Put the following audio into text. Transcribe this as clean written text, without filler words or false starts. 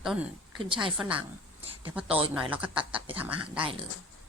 ต้นขึ้นช่ายฝรั่งแต่พอโตอีกหน่อยเราก็ตัดไปทำอาหารได้เลย